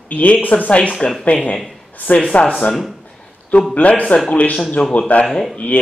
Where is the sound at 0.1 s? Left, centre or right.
Left.